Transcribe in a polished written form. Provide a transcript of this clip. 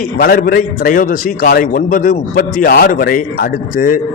வளர்பிறை திரையோதசி காலை 9:36 வரை. அடுத்து.